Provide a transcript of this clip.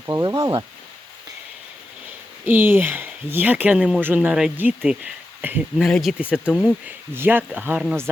Поливала. І як я не можу нарадітися тому, як гарно.